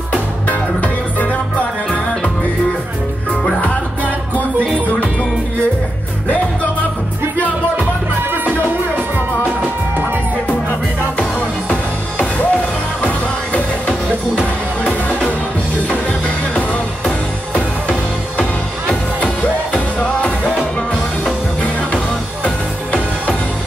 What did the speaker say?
Everything said I'm better than me, but I've got good things to do, yeah. Let go, my if you're about bad man, let me see your way for a man. I mean, say to the man. Oh, my, yeah. You could have little, you should have been love. When you saw your run, the man.